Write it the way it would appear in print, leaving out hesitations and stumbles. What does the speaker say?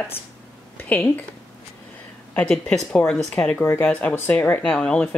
That's pink. I did piss poor in this category, guys. I will say it right now. I only